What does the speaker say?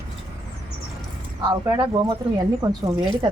ఆవు పేడ, గోమూత్రం ఇవన్నీ కొంచెం వేడి కదా.